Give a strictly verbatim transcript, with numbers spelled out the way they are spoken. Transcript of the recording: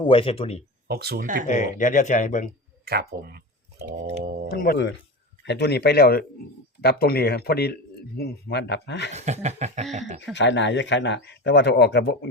อวยใส่ตัวนี้ หกศูนย์ติปู เออเดี๋ยวเดี๋ยวจะให้เบิ่ง ครับผมโอ้ มันบ่เออให้ตัวนี้ไปแล้ว ดับตรงนี้พอดีมาดับฮะ ขายหนาจะขายหนาแต่ว่าถ้าออกก็บ่